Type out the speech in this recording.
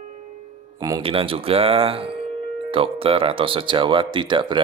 Kemungkinan juga dokter atau sejawat tidak berani.